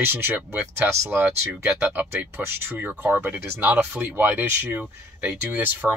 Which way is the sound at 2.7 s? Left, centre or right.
Right.